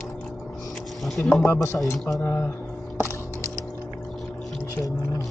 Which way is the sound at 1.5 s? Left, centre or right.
Left.